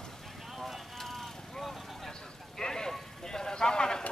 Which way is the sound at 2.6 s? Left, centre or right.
Centre.